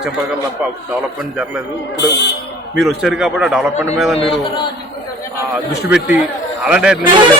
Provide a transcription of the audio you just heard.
పథకాలు తప్ప డెవలప్మెంట్ జరగలేదు. ఇప్పుడు మీరు వచ్చారు కాబట్టి ఆ డెవలప్మెంట్ మీద మీరు దృష్టి పెట్టి అలాంటి వాటి మీద.